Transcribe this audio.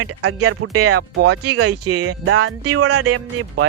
11 ફૂટે પહોંચી ગઈ છે. દાંતીવાડા ડેમની.